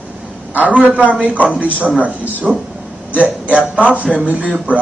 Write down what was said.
আৰু এটা আমি কণ্ডিশ্যন ৰাখিছো যে এটা ফেমিলিৰ পৰা।